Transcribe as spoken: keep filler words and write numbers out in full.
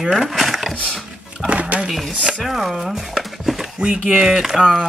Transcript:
Here. Alrighty, so we get um,